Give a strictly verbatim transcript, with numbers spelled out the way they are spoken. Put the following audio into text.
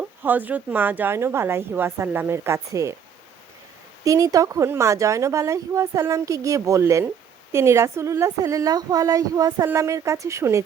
হজরত মা জয়নব আলাইহি ওয়াসাল্লামের কাছে। তিনি তখন মা জয়নব আলাইহি ওয়াসাল্লামকে গিয়ে বললেন, তিনি রাসূলুল্লাহ সাল্লাল্লাহু আলাইহি ওয়াসাল্লামের কাছে শুনেছেন।